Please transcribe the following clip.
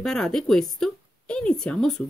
Preparate questo e iniziamo subito.